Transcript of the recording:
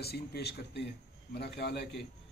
Scene पेश करते हैं। मेरा ख्याल है कि।